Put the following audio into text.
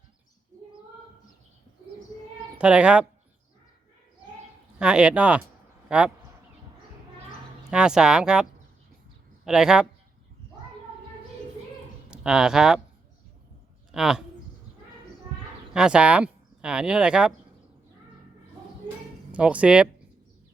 เท่าไหร่ครับ51เนาะครับ53ครับ อะไรครับ ครับ 53นี่เท่าไหร่ครับ60